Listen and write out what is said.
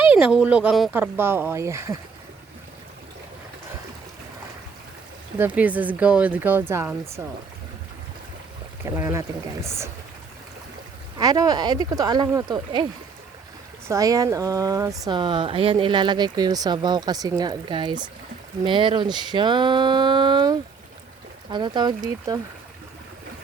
Ay, nahulog ang karbaw. Oh, yeah. The pieces go down. So, kailangan natin, guys. I don't, hindi ko to alam na to. Eh. So, ayan, oh. So, ayan, ilalagay ko yung sabaw kasi nga, guys, meron siyang, ano tawag dito?